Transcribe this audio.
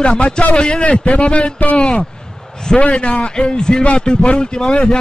Machado, y en este momento suena el silbato y por última vez.